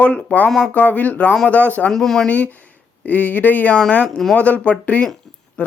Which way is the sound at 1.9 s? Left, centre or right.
Centre.